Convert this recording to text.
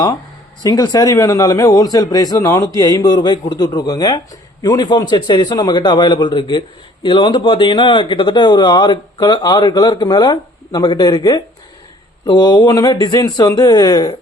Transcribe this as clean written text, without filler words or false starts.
Single saree வேணும்னாலுமே wholesale ப்ரைஸில் 450 ரூபாய்க்கு கொடுத்துட்ருக்கோங்க. Uniform set சாரீஸும் நம்மக்கிட்ட அவைலபிள் இருக்குது. இதில் வந்து பார்த்தீங்கன்னா கிட்டத்தட்ட ஒரு ஆறு கலருக்கு மேலே நம்மக்கிட்ட இருக்குது. ஒவ்வொன்றுமே டிசைன்ஸ் வந்து.